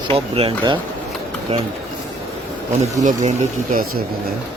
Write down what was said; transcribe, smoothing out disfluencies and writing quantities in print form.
সব ব্র্যান্ড, হ্যাঁ, ব্র্যান্ড, অনেকগুলো ব্র্যান্ডের জুতা আছে এখানে।